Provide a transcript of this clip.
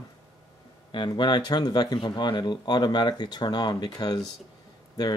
And when I turn the vacuum pump on, it'll automatically turn on because there